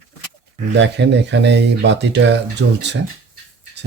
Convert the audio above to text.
দেখেন এখানে এই বাতিটা জ্বলছে।